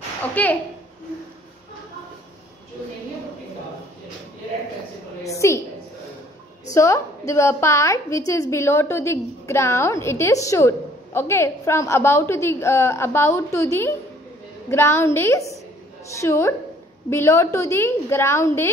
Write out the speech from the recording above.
Okay. See. So the part which is below to the ground, it is shoot. Okay, from above to the ground is shoot, below to the ground is.